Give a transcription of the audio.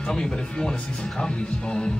I mean, but if you want to see some comedy, just go on.